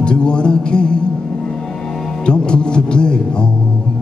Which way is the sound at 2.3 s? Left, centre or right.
Left.